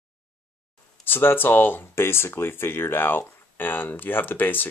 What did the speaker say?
So that's all basically figured out, and you have the basic